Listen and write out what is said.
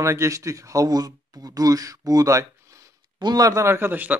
Geçtik. Havuz, duş, buğday. Bunlardan arkadaşlar.